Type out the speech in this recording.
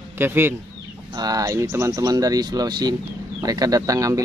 Kevin. Ini teman-teman dari Sulawesi. Mereka datang ambil.